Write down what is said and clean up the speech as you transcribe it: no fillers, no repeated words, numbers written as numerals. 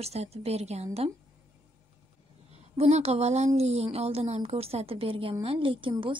Ko'rsatib bergandim. Bunaqa volanli yeng oldin ham ko'rsatib berganman, lekin bu.